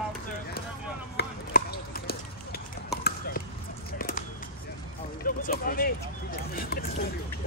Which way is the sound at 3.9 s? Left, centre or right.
Left.